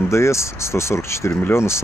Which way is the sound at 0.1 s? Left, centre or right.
Left.